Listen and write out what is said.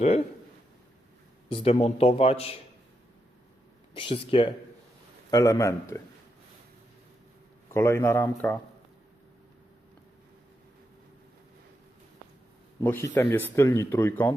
Zdemontować wszystkie elementy. Kolejna ramka. No hitem jest tylny trójkąt.